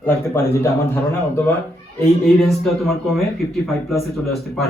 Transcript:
লাগতে পারে, যেটা আমার ধারণা, অথবা এই রেঞ্জটা তোমার কমে 55 প্লাসে চলে আসতে পারে।